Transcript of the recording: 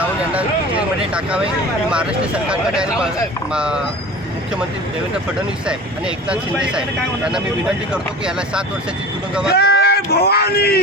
जाऊन यांना जेलमध्ये टाकावे. मी महाराष्ट्र सरकारकडे आणि मुख्यमंत्री देवेंद्र फडणवीस साहेब आणि एकनाथ शिंदे साहेब यांना मी विनंती करतो की याला 7 वर्षाची तुरुंगवास. भवानी.